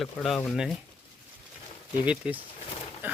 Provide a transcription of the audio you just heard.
కూడా ఉన్నాయి. ఇవి.